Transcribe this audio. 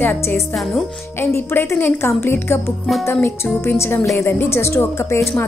అది చేస్తాను. అండ్ ఇప్పుడైతే నేను కంప్లీట్గా బుక్ మొత్తం మీకు చూపించడం లేదండి, జస్ట్ ఒక్క పేజ్.